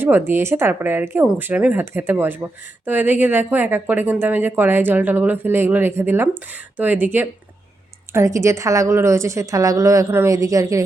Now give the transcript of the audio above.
দিয়ে এসে তারপরে আর কি অঙ্কুশের আমি ভাত খেতে বসবো। তো এদিকে দেখো এক এক করে কিন্তু আমি যে কড়াইয়ে জল টলগুলো ফেলে এগুলো রেখে দিলাম। তো এদিকে আর কি যে থালাগুলো রয়েছে সেই থালাগুলো এখন আমি এদিকে আর কি।